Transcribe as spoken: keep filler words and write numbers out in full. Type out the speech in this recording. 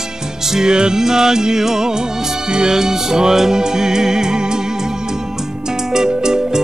Cien años pienso en ti.